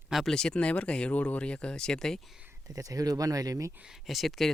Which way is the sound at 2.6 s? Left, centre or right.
Right.